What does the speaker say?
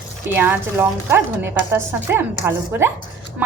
পেঁয়াজ, লঙ্কা, ধনে পাতার সাথে আমি ভালো করে।